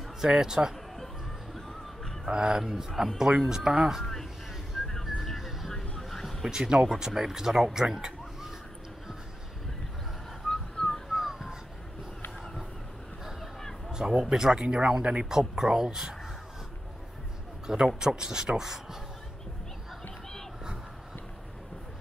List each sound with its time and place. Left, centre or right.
0.2 s speech: centre
0.9 s music: centre
2.2 s speech: centre
4.0 s speech: centre
4.7 s whistling: centre
5.2 s music: centre
5.7 s vehicle: centre
6.5 s a man's voice: centre
10.5 s whistling: centre
11.1 s a sound: centre
13.8 s speech: centre
15.2 s speech: centre
17.8 s speech: centre